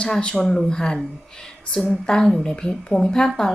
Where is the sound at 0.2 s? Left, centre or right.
Left.